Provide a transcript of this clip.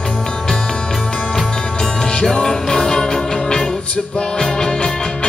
Your motorbike.